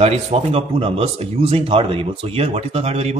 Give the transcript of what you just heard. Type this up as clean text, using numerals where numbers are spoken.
That is swapping of two numbers using third variable. So here, what is the third variable?